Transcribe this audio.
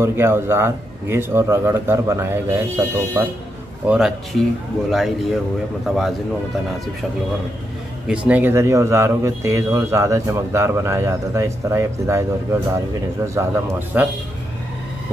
के औज़ार घिस और रगड़ कर बनाए गए सतहों पर और अच्छी गोलाई लिए हुए मुतवाज़िन व मुतनासिब शक्लों पर घिसने के ज़रिए औज़ारों को तेज़ और ज़्यादा चमकदार बनाया जाता था। इस तरह इब्तिदाई दौर के औज़ारों की निस्बत ज़्यादा मुअस्सर।